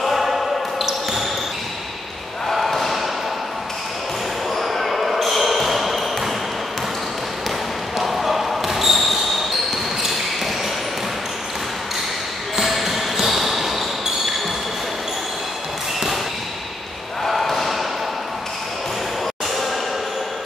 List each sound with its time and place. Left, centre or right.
0.0 s basketball bounce: centre
2.5 s slam: centre
4.6 s basketball bounce: centre
8.0 s basketball bounce: centre
12.5 s basketball bounce: centre
17.2 s a sound: centre